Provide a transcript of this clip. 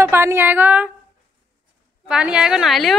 पानी आएगा, पानी आएगा, नहा लियो।